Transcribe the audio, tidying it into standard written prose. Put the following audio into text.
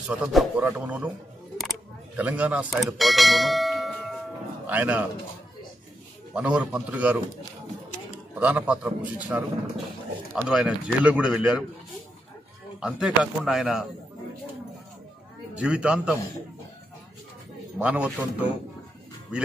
స్వతంత్ర పోరాటంలోనూ, తెలంగాణ సాయుధ పోరాటంలోనూ ఆయన మనోహర్ పంతులు గారు ప్రధాన పాత్ర పోషించినారు. అందులో ఆయన జైల్లో కూడా వెళ్ళారు. అంతేకాకుండా ఆయన జీవితాంతం మానవత్వంతో.